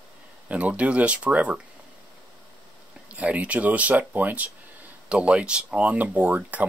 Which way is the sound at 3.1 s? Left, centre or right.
Centre.